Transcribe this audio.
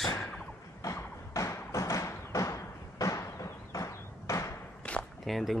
Tende.